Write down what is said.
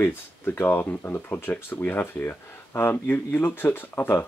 With the garden and the projects that we have here. You looked at other